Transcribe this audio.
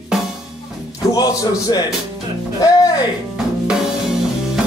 Who also said, hey!